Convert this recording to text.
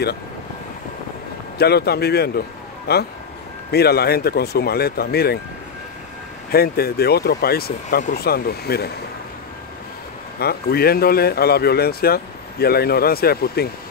Mira, ya lo están viviendo. ¿Ah? Mira la gente con su maleta, miren. Gente de otros países están cruzando, miren. ¿Ah? Huyéndole a la violencia y a la ignorancia de Putin.